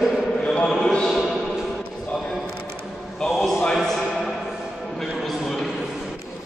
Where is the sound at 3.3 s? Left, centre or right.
Centre.